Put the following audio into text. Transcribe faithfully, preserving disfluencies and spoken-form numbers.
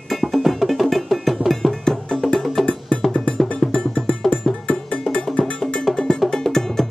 (no speech)